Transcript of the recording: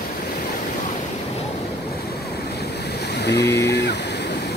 Di.